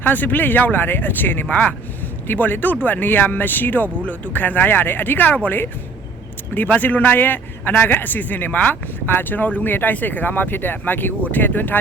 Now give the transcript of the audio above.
ဟန်စီဖလစ်ရောက်လာတဲ့အခြေအနေမှာဒီပေါ့လေသူ့အတွက်နေရာမရှိတော့ဘူးလို့သူခံစားရတယ်အဓိကတော့ပေါ့လေဒီဘာစီလိုနာရဲ့အနာဂတ်အစီအစဉ်တွေမှာကျွန်တော်လူငယ်တိုက်စစ်ကစားသမားဖြစ်တဲ့မာကီဦးကိုထည့်သွင်းထား။